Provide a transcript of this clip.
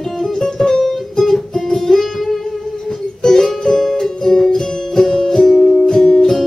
(no speech)